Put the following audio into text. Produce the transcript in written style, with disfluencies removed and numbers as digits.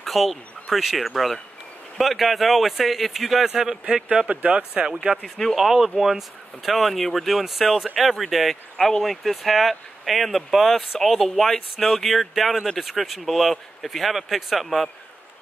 Colton, appreciate it, brother. But guys, I always say, if you guys haven't picked up a Duxx hat, we got these new olive ones. I'm telling you, we're doing sales every day. I will link this hat and the buffs, all the white snow gear down in the description below. If you haven't picked something up,